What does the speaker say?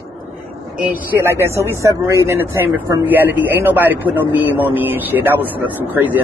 And shit like that. So we separated entertainment from reality. Ain't nobody put no meme on me and shit. That was some crazy.